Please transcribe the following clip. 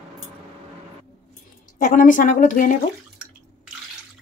এখন আমি ছানাগুলো ধুয়ে নেব।